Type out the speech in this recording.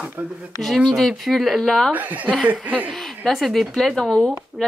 J'ai mis des pulls là. Là, c'est des plaids en haut. Là,